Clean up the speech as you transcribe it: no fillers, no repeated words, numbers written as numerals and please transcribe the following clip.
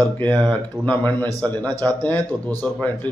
अगर टूर्नामेंट में हिस्सा लेना चाहते हैं तो 200 रुपये एंट्री।